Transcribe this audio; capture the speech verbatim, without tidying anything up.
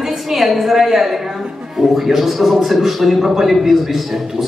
Детьми, а не за роялями. Ох, я же сказал царю, что они пропали без вести.